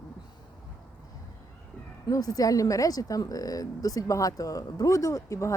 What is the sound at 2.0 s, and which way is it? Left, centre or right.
Speech, left.